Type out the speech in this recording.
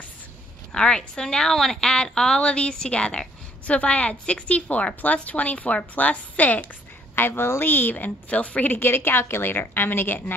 All right, so now I want to add all of these together. So if I add 64 plus 24 plus 6, I believe, and feel free to get a calculator, I'm going to get